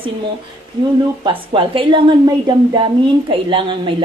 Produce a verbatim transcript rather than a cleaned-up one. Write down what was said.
Mo, Piolo Pascual. Kailangan may damdamin, kailangan may